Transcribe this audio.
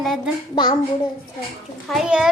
Ben burayı sevdim. Hayır.